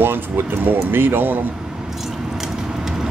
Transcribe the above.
Ones with the more meat on them.